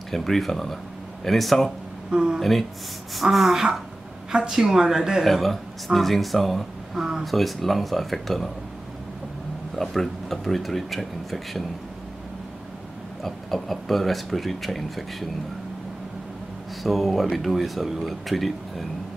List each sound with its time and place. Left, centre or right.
0.1 s speech: centre
2.0 s speech: centre
3.2 s a woman's voice: centre
5.2 s speech: centre
9.8 s speech: centre
13.2 s speech: centre
16.8 s speech: centre